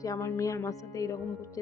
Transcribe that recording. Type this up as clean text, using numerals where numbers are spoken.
যে আমার মেয়ে আমার সাথে এরকম করছে।